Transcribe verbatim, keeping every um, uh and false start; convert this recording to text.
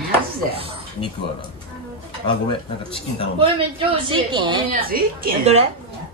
マジで。肉はな。あ、ごめん、なんかチキン頼んだ。これめっちゃ美味しい。チキン。チキン。どれ？